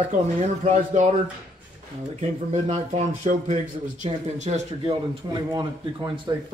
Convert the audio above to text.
Back on the Enterprise daughter that came from Midnight Farm Show Pigs. It was champion Chester Guild in 21 at DuQuoin State.